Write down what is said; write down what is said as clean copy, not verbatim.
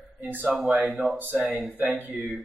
In some way, not saying thank you.